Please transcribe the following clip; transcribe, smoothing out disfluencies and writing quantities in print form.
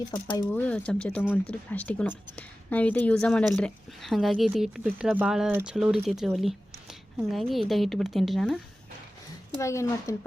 ಪಪ್ಪ ಇವು ಚಮಚ ತೊಗೊಂಬಂತಿದ್ರು ಪ್ಲಾಸ್ಟಿಕ್ನು. ನಾವು ಇದು ಯೂಸ ಮಾಡಲ್ಲ ರೀ. ಹಾಗಾಗಿ ಇದು ಇಟ್ಬಿಟ್ರೆ ಭಾಳ ಚಲೋ ಉರಿತೈತೆ ರೀ ಒಲೆ. ಹಾಗಾಗಿ ಇದು ಇಟ್ಬಿಡ್ತೀನಿ ರೀ ನಾನು. ಇವಾಗ ಏನು ಮಾಡ್ತೀನಪ್ಪ.